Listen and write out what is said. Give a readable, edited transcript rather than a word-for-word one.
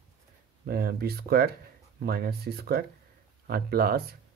B square minus C square R plus.